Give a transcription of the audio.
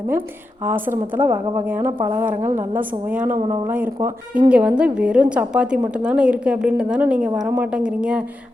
ஆசிரமத்தில் வகை வகையான பலகாரங்கள், நல்ல சுவையான உணவுலாம் இருக்கும். இங்கே வந்து வெறும் சப்பாத்தி மட்டும்தானே இருக்குது அப்படின்னு தானே நீங்கள் வரமாட்டேங்கிறீங்க.